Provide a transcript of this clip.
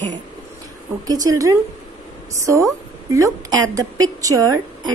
है। Okay children, so look at the picture.